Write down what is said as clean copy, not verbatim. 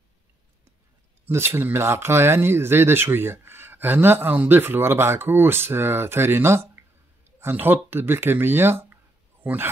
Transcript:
نصف الملعقة يعني زايدة شوية. هنا نضيف له 4 كؤوس فرينة، نحط بالكمية.